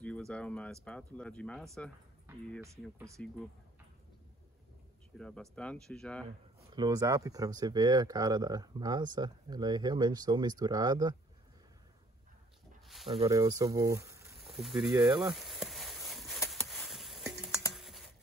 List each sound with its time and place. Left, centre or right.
0.0 s speech: centre
2.6 s speech: centre
5.1 s speech: centre
6.7 s speech: centre
12.8 s a sound: centre
13.3 s speech: centre
14.4 s speech: centre
15.1 s a sound: centre
17.7 s typing: centre